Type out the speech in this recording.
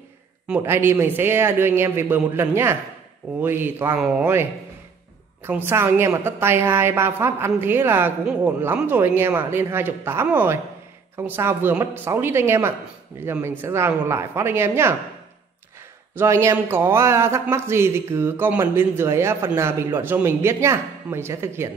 Một ID mình sẽ đưa anh em về bờ một lần nhá. Ôi toàn rồi. Không sao anh em mà, tất tay 2-3 phát ăn thế là cũng ổn lắm rồi anh em ạ. Lên 2,8 triệu rồi. Không sao, vừa mất 6 lít anh em ạ. Bây giờ mình sẽ ra một lại phát anh em nhá. Rồi anh em có thắc mắc gì thì cứ comment bên dưới phần bình luận cho mình biết nhá. Mình sẽ thực hiện.